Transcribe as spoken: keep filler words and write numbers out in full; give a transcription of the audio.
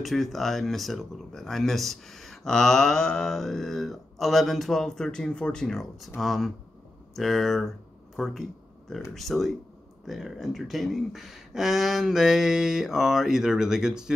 Truth, I miss it a little bit. I miss uh, eleven, twelve, thirteen, fourteen year olds. Um, they're quirky, they're silly, they're entertaining, and they are either really good students.